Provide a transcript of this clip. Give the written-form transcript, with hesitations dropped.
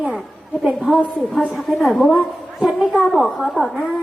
ให้เป็นพ่อสื่อพ่อชักให้หน่อยเพราะว่าฉันไม่กล้าบอกเขาต่อหน้า